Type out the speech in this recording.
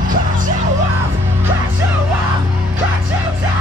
Cut you off! Cut you off! Cut you down!